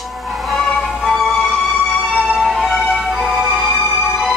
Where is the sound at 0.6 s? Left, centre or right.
Centre.